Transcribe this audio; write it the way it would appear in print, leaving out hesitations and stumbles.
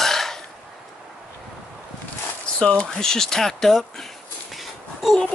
So it's just tacked up. Oh.